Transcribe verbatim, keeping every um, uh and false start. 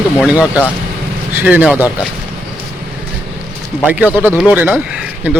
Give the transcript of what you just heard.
Morning ওয়াকটা সেরে নেওয়া দরকার। বাইকে অতটা ধুলো ওঠে না, কিন্তু।